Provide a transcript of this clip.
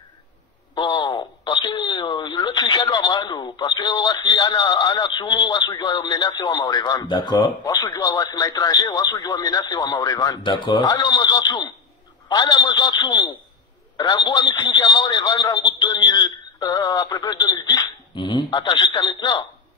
Bon, parce que lo tsi kado wa mwando, parce que wasi ana tsumu wasudjua menacer wa Maore pvanu. D'accord. Wasudjua wasi ma étranger, wasudjua menacer wa Maore pvanu. D'accord. Ana mwezi wa tsumu. Ana mwezi wa tsumu. Rangu wa misingi ya Maore pvanu rangu 2000, à peu près 2010. Hata jusqu'à maintenant.